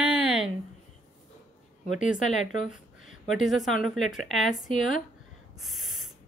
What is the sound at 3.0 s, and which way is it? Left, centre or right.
A woman's voice, centre.